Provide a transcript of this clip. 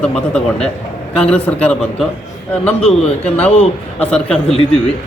ಮತ ತಗೊಂಡೆ. ಕಾಂಗ್ರೆಸ್ ಸರ್ಕಾರ ಬಂತು. ನಮ್ಮದು ನಾವು ಆ ಸರ್ಕಾರದಲ್ಲಿ ಇದ್ದೀವಿ.